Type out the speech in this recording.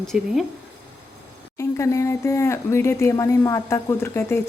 మంచివి. ఇంకా నేనైతే వీడియో తీయమని మా అత్త కూతురుకైతే.